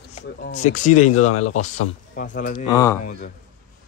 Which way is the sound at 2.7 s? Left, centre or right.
Centre.